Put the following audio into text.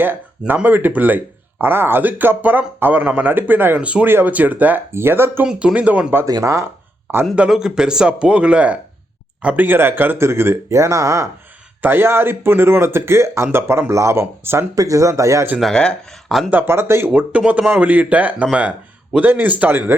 நம்ம வீட்டு பிள்ளை. ஆனால் அதுக்கப்புறம் அவர் நம்ம நடிப்பு நாயகன் சூர்யா வச்சு எடுத்த எதற்கும் துணிந்தவன் பார்த்தீங்கன்னா அந்த அளவுக்கு பெருசாக போகலை அப்படிங்கிற கருத்து இருக்குது. ஏன்னா தயாரிப்பு நிறுவனத்துக்கு அந்த படம் லாபம். சன் பிக்சர்ஸ் தான் தயாரிச்சிருந்தாங்க. அந்த படத்தை ஒட்டுமொத்தமாக வெளியிட்ட நம்ம உதயநிதி ஸ்டாலின்.